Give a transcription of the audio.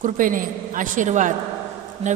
कृपेने आशीर्वाद.